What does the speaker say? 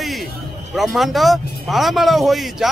ବ୍ରହ୍ମାଣ୍ଡ ମାଳମାଳ ହୋଇ।